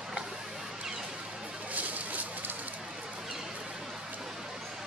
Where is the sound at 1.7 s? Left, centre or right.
Right.